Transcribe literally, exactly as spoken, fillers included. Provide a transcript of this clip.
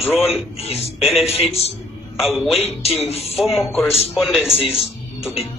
Withdrawn his benefits, awaiting formal correspondences to be.